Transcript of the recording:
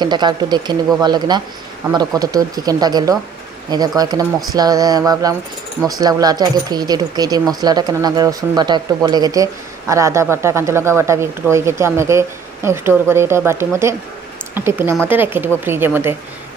চিকেনটাকে একটু দেখে নিবো ভালো কিনা, আমার কত দূর চিকেনটা গেল। এই দেখো, এখানে মশলা ভাবলাম মশলাগুলো আছে, আগে ফ্রিজে ঢুকিয়ে দিই মশলাটা, কেননা রসুন বাটা একটু বলে গেছে, আর আদা বাটা কাঁচা লঙ্কা বাটা ବି একটু রয়ে গেছে। আমি আগে স্টোর করে এটা বাটির মধ্যে, টিফিনের মধ্যে রেখে দেবো ফ্রিজের মধ্যে।